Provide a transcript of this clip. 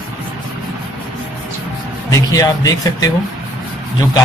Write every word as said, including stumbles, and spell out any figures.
देखिए, आप देख सकते हो जो।